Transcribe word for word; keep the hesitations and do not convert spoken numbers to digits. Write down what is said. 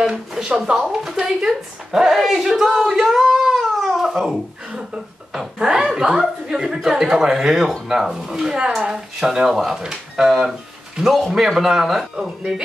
Um, Chantal betekent. Hey Chantal, ja! Oh. Oh. Hè? Wat? Ik, ik, ik, ik kan haar heel goed nadoen. Okay. Ja. Chanel water. Um, nog meer bananen. Oh, nee.